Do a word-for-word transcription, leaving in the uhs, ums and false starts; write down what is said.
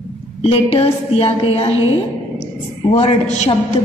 Letters दिया गया है, वर्ड शब्द।